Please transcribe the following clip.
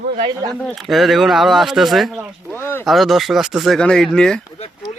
এই দেখুন আরো আসতেছে, আরো দর্শক আসতেছে এখানে ইট নিয়ে।